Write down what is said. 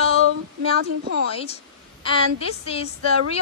Melting point, and this is the real.